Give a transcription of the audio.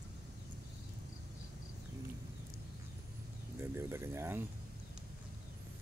Dan dia udah kenyang.